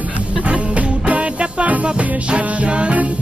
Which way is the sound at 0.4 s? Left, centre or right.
Right.